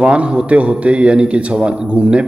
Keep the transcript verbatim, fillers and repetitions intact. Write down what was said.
जवान होते होते, यानी कि घूमने।